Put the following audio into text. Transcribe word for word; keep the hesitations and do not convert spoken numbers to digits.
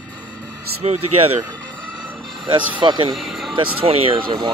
Smooth together. That's fucking, that's twenty years of warranty.